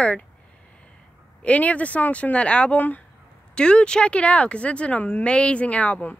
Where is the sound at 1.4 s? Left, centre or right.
Left.